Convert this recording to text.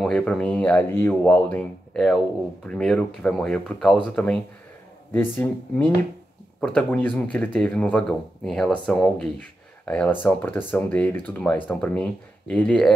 Morrer pra mim, ali o Alden é o primeiro que vai morrer por causa também desse mini protagonismo que ele teve no vagão em relação ao Gage, a relação à proteção dele e tudo mais. Então, pra mim, ele é